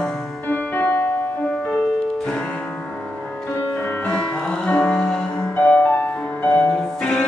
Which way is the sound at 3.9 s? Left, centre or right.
Left.